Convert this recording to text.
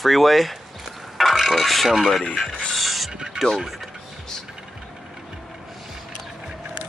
Freeway, or somebody stole it.